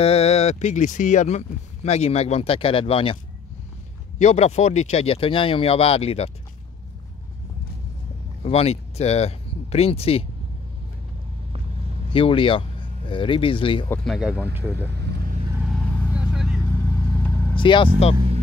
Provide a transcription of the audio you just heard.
Pigli szíjad megint meg van tekeredve, anya. Jobbra fordíts egyet, hogy ne nyomja a vádlidat. Van itt Princi, Júlia, Ribizli, ott meg Egon Csődör. Sziasztok!